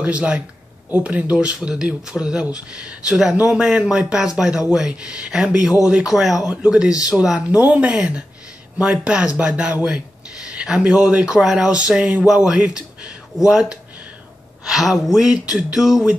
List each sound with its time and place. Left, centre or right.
0.0 s speech: centre